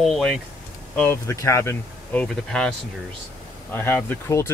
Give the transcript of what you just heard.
Whole length of the cabin over the passengers. I have the quilted